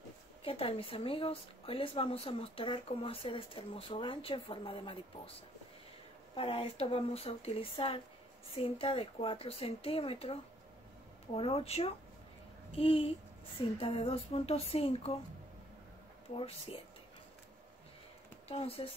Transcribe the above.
¿Qué tal, mis amigos? Hoy les vamos a mostrar cómo hacer este hermoso gancho en forma de mariposa. Para esto vamos a utilizar cinta de 4 centímetros por 8 y cinta de 2.5 por 7. Entonces